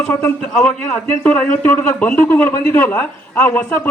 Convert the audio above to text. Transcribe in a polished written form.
ಸ್ವಾತಂತ್ರ್ಯ ಅವಾಗ ಏನು 1857ರದಾಗ ಬಂದೂಕುಗಳು ಬಂದಿದ್ವಲ್ಲ, ಆ ಹೊಸ.